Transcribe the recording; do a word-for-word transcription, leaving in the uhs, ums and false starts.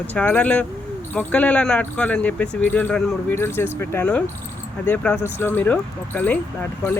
Channel మొక్కలు ఎలా నాటుకోవాలని చెప్పేసి వీడియోలు రెండు మూడు వీడియోలు చేసి పెట్టాను. అదే ప్రాసెస్లో మీరు మొక్కల్ని నాటుకోండి.